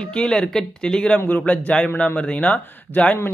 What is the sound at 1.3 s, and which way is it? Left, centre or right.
A man's voice, left.